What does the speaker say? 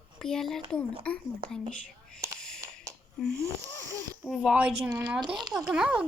Bir yerlerde oldu. Ah, buradaymış. Hı hı. Vay canına, odaya bakın ama.